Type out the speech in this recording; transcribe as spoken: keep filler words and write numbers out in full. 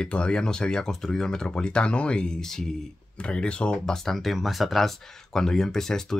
Todavía no se había construido el Metropolitano y si regreso bastante más atrás, cuando yo empecé a estudiar,